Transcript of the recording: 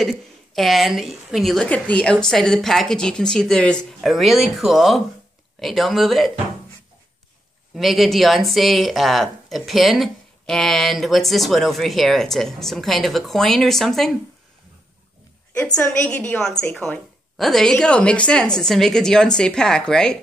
And when you look at the outside of the package, you can see there's a really cool, wait, don't move it, Mega Diancie a pin. And what's this one over here? It's some kind of a coin or something? It's a Mega Diancie coin. Well, there you go. Makes sense. It's a Mega Diancie pack, right?